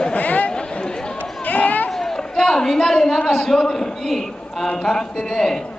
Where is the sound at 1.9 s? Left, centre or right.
Centre.